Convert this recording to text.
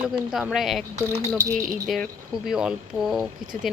কিন্তু আমরা একদমই হলো গিয়ে ঈদের খুবই অল্প কিছুদিন।